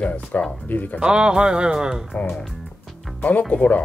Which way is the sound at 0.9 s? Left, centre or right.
Right.